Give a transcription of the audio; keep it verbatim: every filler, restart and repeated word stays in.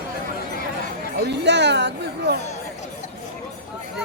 ಅವ್ರು ಇಲ್ಲ ಆಗ್ಬೇಕು.